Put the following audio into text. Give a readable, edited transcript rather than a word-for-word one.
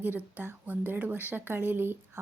ಇರುತ್ತಾ? ಒಂದೆರಡು ವರ್ಷ ಕಳೀಲಿ.